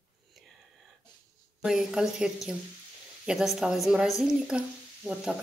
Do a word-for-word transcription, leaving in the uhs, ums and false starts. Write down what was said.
Мои конфетки я достала из морозильника. Вот так.